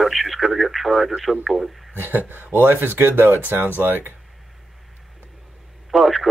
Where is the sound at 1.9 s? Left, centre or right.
Right.